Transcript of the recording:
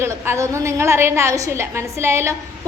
അതൊന്നും നിങ്ങൾ അറിയേണ്ട ആവശ്യമില്ല, മനസ്സിലായല്ലോ?